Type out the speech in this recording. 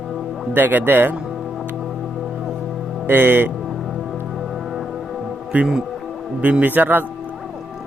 Degede Bimbisar.